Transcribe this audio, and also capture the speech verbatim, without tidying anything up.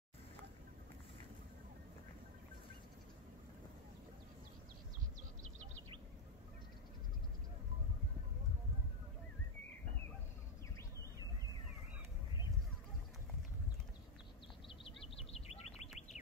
(no speech)